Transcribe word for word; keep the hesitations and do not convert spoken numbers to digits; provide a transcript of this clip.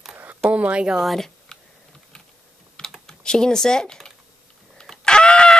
Oh my god. She gonna sit? Ah!